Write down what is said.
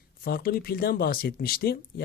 Farklı bir pilden bahsetmişti.